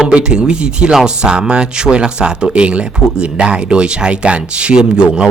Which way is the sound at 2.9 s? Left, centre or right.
Right.